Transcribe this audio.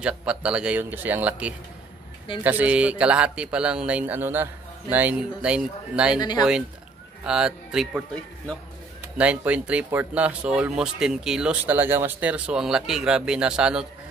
Jackpot talaga yun kasi ang laki. Kasi kalahati pa lang 9 ano na, 9 9 9 point 3 4 eh, no? 9.34 na. So almost 10 kilos talaga, master. So ang laki, grabe, nasa ano.